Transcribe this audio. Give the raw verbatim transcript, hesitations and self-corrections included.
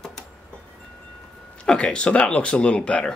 Okay, so that looks a little better.